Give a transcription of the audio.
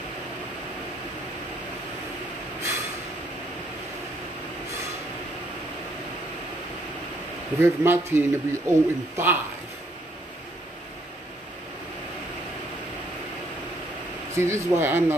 Prepare for my team to be 0-5. See, this is why I'm not.